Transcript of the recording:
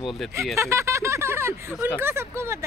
बोल देती है। उनको सबको पता।